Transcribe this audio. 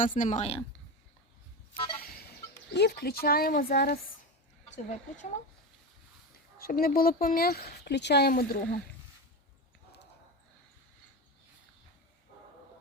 Нас немає. І включаємо зараз цю виключимо, щоб не було поміх, включаємо другу.